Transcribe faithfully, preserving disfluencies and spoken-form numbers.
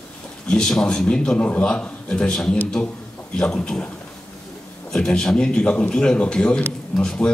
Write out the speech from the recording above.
Y ese conocimiento nos lo da el pensamiento y la cultura. El pensamiento y la cultura es lo que hoy nos puede